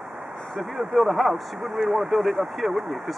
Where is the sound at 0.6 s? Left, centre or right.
Centre.